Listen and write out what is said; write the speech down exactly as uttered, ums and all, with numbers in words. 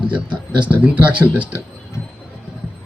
చెప్తా. బెస్ట్ అది, interaction best అది.